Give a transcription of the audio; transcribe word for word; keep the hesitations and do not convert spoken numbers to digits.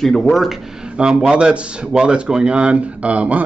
To work. Um, while that's while that's going on, um, well,